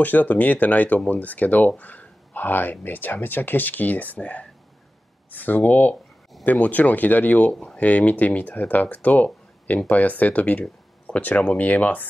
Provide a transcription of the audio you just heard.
越しだと見えてないと思うんですけど、はい、めちゃめちゃ景色いいですね。すごい。で、もちろん左を見てみていただくと、エンパイアステートビル、こちらも見えます。